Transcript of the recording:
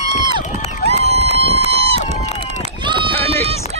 Panicked.